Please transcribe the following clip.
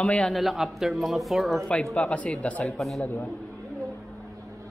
Mamaya na lang after mga 4 or 5 pa kasi dasal pa nila, di ba?